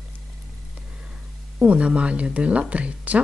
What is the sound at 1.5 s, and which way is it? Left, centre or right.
Speech, right.